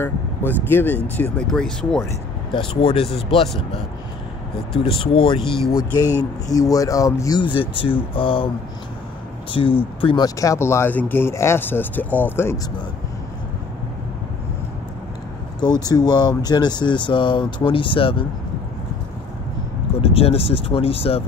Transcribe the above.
Was given to him a great sword. That sword is his blessing, man. And through the sword, he would use it to pretty much capitalize and gain access to all things, man. Go to Genesis 27. Go to Genesis 27.